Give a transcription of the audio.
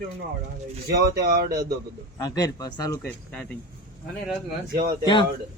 જેવો તેવો આવડે અદો બધો. હા, કર, ચાલુ કર સ્ટાર્ટિંગ. જેવો તેવો આવડે.